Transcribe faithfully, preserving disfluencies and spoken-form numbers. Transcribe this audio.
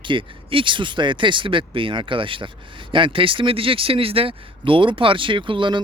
Ki X ustaya teslim etmeyin arkadaşlar. Yani teslim edecekseniz de doğru parçayı kullanın.